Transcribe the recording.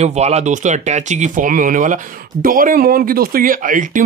वाला दोस्तों अटैची की फॉर्म में होने वाला डोरेमोन की दोस्तों ये।